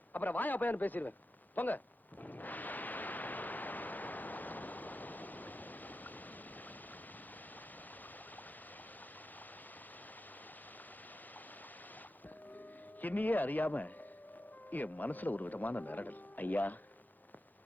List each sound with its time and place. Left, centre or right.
0.1 s speech: left
2.2 s a sound: left
13.0 s speech: left